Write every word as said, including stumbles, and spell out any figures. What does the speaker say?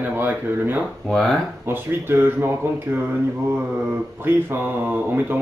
Rien à voir avec euh, le mien. Ouais. Ensuite, euh, je me rends compte qu'au niveau euh, prix, enfin, en mettant